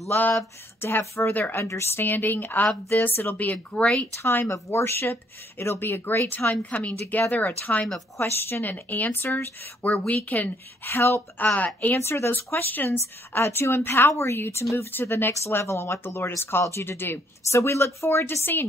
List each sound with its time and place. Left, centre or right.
0.1 s speech: left
0.7 s a woman's voice: left
1.2 s a woman's voice: left
1.6 s speech: left
3.5 s speech: centre
4.2 s speech: left
4.5 s a woman's voice: left
8.2 s a woman's voice: left
10.9 s a woman's voice: left
11.3 s a woman's voice: left
12.0 s a woman's voice: left
12.5 s a woman's voice: left
14.9 s speech: left
15.3 s a woman's voice: left